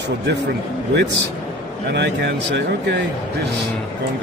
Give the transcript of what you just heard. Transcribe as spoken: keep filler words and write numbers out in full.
For different widths, and I can say, okay, this is going.